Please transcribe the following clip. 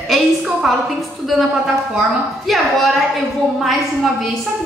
É isso que eu falo, tem que estudar na plataforma. E agora eu vou mais uma vez, só que